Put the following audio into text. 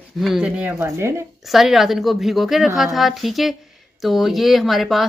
चने उबाले ने। सारी रात इनको भिगो के रखा था, ठीक है। तो ये हमारे पास।